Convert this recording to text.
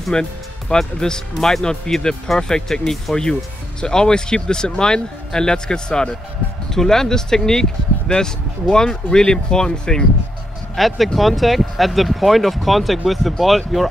Movement, but this might not be the perfect technique for you. So always keep this in mind and let's get started. To learn this technique, there's one really important thing. At the point of contact with the ball, your